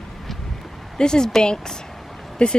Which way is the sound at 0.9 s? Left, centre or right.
Centre.